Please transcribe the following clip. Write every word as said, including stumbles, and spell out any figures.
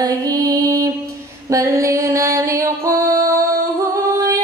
بلغنا لقاه.